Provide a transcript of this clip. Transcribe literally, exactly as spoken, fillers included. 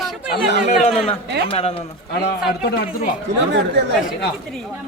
അമ്മ ഇവിടെ വന്നാ, അമ്മ ഇവിടെ വന്നാ. അടുത്തോട്ട് അടുത്തോട്ട് വാ.